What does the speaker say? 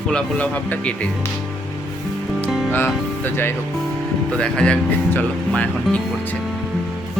ফোলা ফোলা ভাবটা কেটে যায়। তো যাই হোক, তো দেখা যাক, চলো মা এখন কি করছে।